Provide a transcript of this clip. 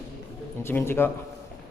Minci-minci kok.